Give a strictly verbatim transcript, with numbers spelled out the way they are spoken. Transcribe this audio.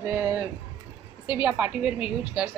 इसे भी आप पार्टी वेयर में यूज कर सकते।